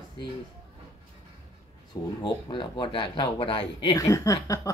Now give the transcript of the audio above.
406 มันละบ่ได้ เล่าบ่ได้